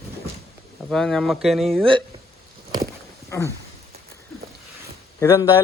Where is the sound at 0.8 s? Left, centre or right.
Centre.